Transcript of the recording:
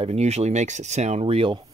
And usually makes it sound real.